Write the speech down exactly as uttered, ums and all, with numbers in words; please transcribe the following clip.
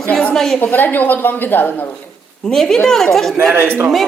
Його знає. Попередню угоду вам віддали на руки. Не віддали, кажуть, ми, Не реєстровано. ми.